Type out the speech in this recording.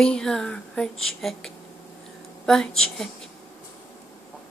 We are check by check.